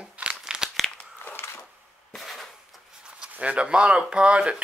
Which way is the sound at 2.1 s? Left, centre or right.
Centre.